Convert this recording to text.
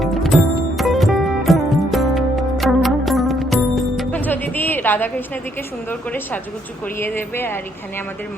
দিদি রাধাকৃষ্ণদিকে সুন্দর করে সাজুগুজু করিয়ে দেবে। আর এখানে আমাদের